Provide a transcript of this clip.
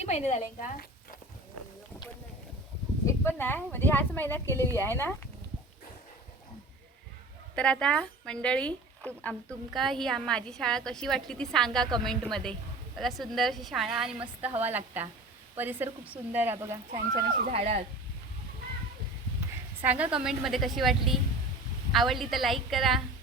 किती महिने झाले का? एक पण नाही, म्हणजे ह्याच महिन्यात केलेली आहे ना. तर आता मंडळी, तुमका ही माझी शाळा कशी वाटली ती सांगा कमेंटमध्ये. बघा, सुंदर अशी शाळा आणि मस्त हवा लागता. परिसर खूप सुंदर आहे बघा, छान छान अशी झाडं आहेत. सांगा कमेंटमध्ये कशी वाटली. आवडली तर लाईक करा.